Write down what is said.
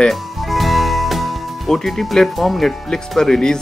है। OTT platform Netflix पर release.